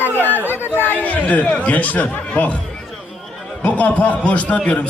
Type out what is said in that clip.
Şimdi gençler bak. Bu kapak boşta diyorum.